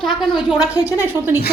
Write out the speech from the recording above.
কেন ওই যে ওরা খেয়েছে না, এই সমস্ত।